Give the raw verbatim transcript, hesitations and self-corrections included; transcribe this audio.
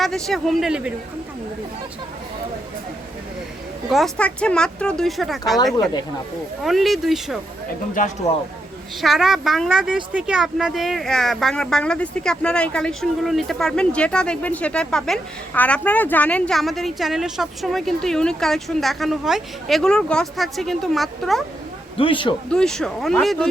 বাংলাদেশে home delivery. গজ থাকছে মাত্র দুইশো টাকা। কালারগুলো দেখেন আপু। অনলি দুইশো। একদম জাস্ট ওয়াও। সারা বাংলাদেশ থেকে আপনাদের আহ, বাংলা- বাংলাদেশ থেকে আপনারা এই কালেকশনগুলো নিতে পারবেন। যেটা দেখবেন সেটাই পাবেন। আর আপনারা জানেন যে আমাদের এই চ্যানেলে সবসময় কিন্তু ইউনিক কালেকশন দেখানো হয়। এগুলোর গজ থাকছে কিন্তু মাত্র দুইশো। দুইশো, অনলি। মাত্র।